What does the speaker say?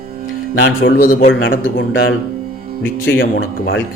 நான் சொல்வது போல் நடந்து கொண்டால் நிச்சயம் உனக்கு வாழ்க்கை.